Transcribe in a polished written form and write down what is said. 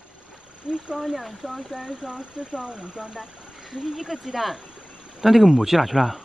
1双、2双、3双、4双、5双蛋，11个鸡蛋。但这个母鸡哪去了？